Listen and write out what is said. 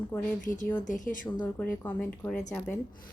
করে ভিডিও দেখে সুন্দর করে কমেন্ট করে যাবেন।